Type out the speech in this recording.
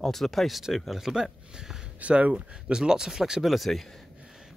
Alter the pace too a little bit. So there's lots of flexibility.